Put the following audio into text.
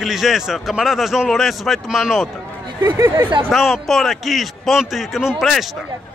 Negligência, camarada João Lourenço vai tomar nota. Estão a pôr aqui ponte que não presta.